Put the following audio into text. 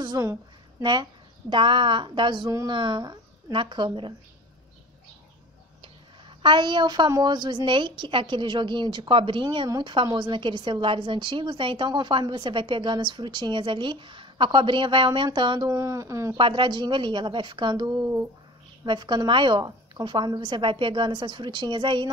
Zoom, né? Dá zoom na câmera. Aí é o famoso Snake, aquele joguinho de cobrinha, muito famoso naqueles celulares antigos, né? Então, conforme você vai pegando as frutinhas ali, a cobrinha vai aumentando um quadradinho ali, ela vai ficando maior, conforme você vai pegando essas frutinhas aí.